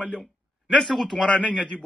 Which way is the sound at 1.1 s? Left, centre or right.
Left.